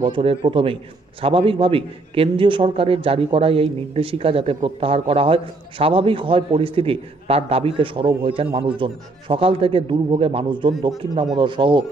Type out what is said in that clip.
বছরের প্রথমেই। স্বাভাবিকভাবেই কেন্দ্রীয় সরকারের জারি করা এই নির্দেশিকা যাতে প্রত্যাহার করা হয়, স্বাভাবিক হয় পরিস্থিতি, তার দাবিতে সরব হয়েছেন মানুষজন। সকাল থেকে দুর্ভোগে মানুষজন দক্ষিণ দামোদর সহ।